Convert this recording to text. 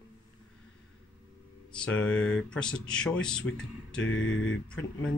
So press a choice, we could do print menu.